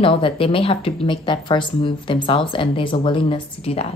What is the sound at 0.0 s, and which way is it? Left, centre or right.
Speech, left.